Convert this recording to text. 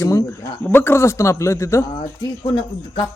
मग बकरच असतं ना आपलं तिथं? ती कोण काप.